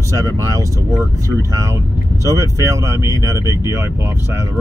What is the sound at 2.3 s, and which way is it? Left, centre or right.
Speech, centre.